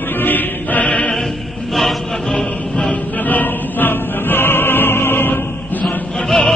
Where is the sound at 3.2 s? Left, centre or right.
Left.